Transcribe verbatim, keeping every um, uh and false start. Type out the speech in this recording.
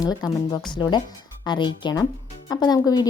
നിങ്ങൾ കമൻറ്റ് ബോക്സിലൂടെ അറിയിക്കണം. അപ്പോൾ നമുക്ക് വീഡിയോ.